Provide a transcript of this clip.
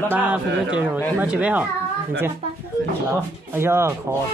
Ba, peb ces muaj tsis peb hos. Yog khov.